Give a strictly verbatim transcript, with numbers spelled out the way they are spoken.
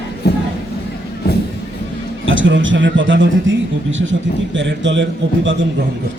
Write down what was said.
আজকের অনুষ্ঠানের প্রধান অতিথি ও বিশেষ অতিথি প্যারেড দলের অভিবাদন গ্রহণ করছে।